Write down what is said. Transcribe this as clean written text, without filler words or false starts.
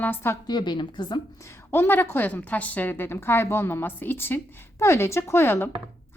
Saklıyor benim kızım. Onlara koyalım taşları dedim kaybolmaması için. Böylece koyalım.